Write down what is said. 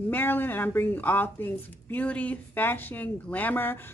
Marilyn, and I'm bringing you all things beauty, fashion, glamour.